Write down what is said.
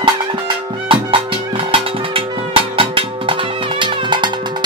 (no speech)